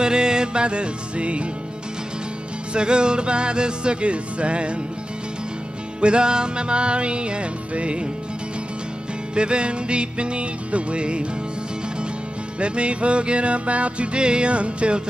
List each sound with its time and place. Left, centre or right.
0.0 s music: right
2.7 s music: right
5.9 s music: right
9.3 s music: right
12.5 s music: right